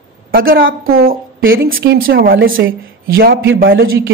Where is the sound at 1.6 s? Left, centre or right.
Right.